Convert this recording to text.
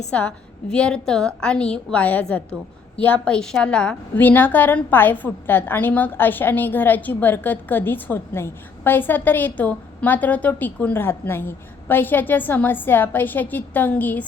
पैसा व्यर्थ आणि वाया जातो. या पैशाला विनाकारण पाय फुटतात आणि मग अशाने घराची बरकत कधीच होत नाही. पैसा तर येतो, मात्र तो टिकून राहत नाही. पैशाच्या समस्या, पैशाची तंगी.